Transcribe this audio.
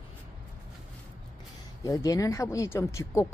여기에는 화분이 좀 깊고.